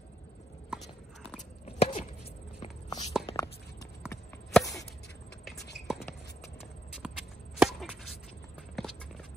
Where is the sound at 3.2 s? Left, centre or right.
Centre.